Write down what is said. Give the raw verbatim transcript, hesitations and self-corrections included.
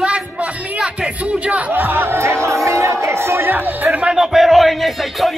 Es más mía que suya. Ah, es más mía que suya, hermano, pero en esa historia.